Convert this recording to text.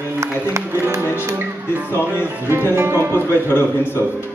And I think we didn't mention this song is written and composed by Dharav himself.